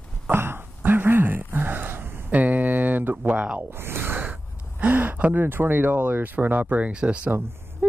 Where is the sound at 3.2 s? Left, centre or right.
Right.